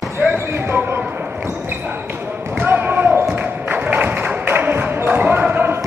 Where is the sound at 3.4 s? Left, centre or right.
Right.